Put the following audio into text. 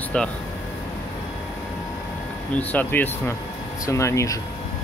Местах. Ну и, соответственно, цена ниже.